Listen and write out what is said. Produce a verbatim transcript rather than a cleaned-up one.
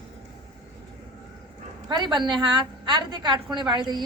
ફરી બંને હાથ આ રીતે કાટખૂણે વાળી દઈએ.